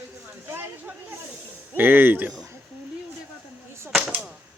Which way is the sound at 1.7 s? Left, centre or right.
Right.